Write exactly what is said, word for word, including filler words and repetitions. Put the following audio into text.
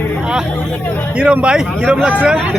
আহ, কিরম ভাই, কিরম লাগছে?